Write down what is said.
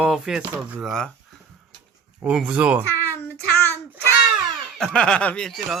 피했어, 누나. 오, 무서워. 참, 참, 참. 피했지롱.